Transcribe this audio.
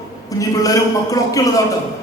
കുഞ്ഞു പിള്ളേരും മക്കളൊക്കെ ഉള്ളതാട്ടോ.